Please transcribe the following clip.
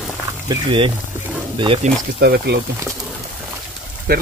Vete de ahí. De allá tienes que estar de aquel lado.